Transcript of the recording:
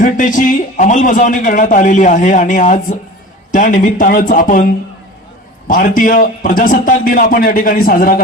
घटनेची अंमलबजावणी करण्यात आलेली आहे आणि आज त्या निमित्तानंच आपण भारतीय प्रजासत्ताक दिन आपण या ठिकाणी साजरा.